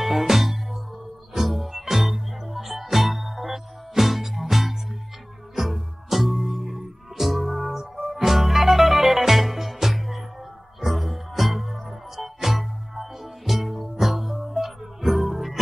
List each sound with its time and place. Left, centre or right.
0.0 s music: centre